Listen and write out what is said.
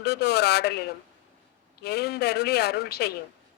குன்றுதோறாடலிலும் எழுந்தருளி அருள் செய்யும்.